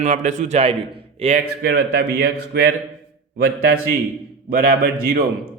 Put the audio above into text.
આપણે શું છે આવ્યું? એ એક્સ સ્ક્વેર વત્તા બી એક્સ સ્ક્વેર વત્તા સી બરાબર 0.